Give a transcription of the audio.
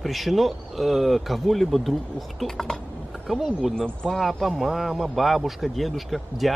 Запрещено кого-либо кого угодно, папа, мама, бабушка, дедушка, дядя.